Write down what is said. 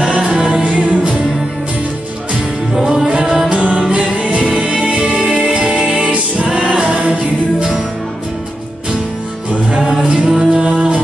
You. Lord, I'm amazed by you. For how you love.